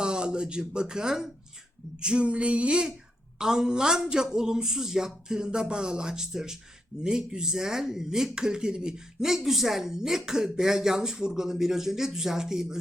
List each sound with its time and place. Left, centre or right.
0.0 s speech: centre
2.0 s female singing: centre
3.3 s speech: centre